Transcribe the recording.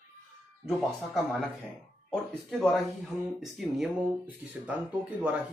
जो भाषा का मानक है और इसके द्वारा ही हम इसके नियमों, इसके सिद्धांतों के द्वारा ही।